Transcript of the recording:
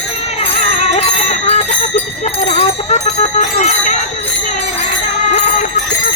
Radha.